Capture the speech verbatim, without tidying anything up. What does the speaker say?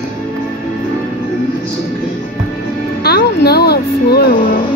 And that's okay. I don't know what floor we're on.